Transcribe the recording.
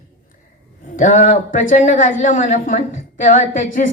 प्रचंड गाजला मन अपमान, तेव्हा त्याची.